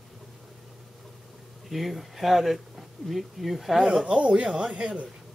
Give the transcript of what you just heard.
You had it. You had it. Oh, yeah, I had it.